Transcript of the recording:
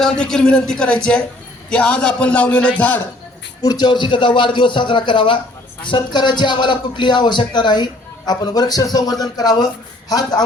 देखील विनंती करायची आहे की आज आपण लावलेलं झाड पुढच्या वर्षी त्याचा वाढदिवस साजरा करावा. सत्काराची आम्हाला कुठलीही आवश्यकता नाही. आपण वृक्ष संवर्धन करावं हाच.